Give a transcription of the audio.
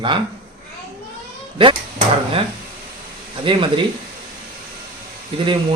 பாருங்க, அதே மாதிரி இதுலேயும்.